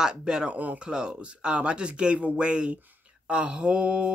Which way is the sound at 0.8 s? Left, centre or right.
Right.